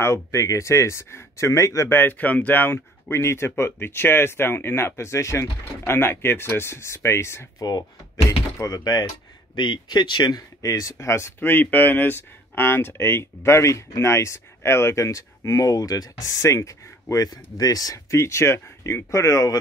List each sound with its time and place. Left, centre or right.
0.0 s speech: left
1.9 s speech: left
7.5 s speech: left
9.6 s speech: left
10.6 s speech: left
18.1 s speech: left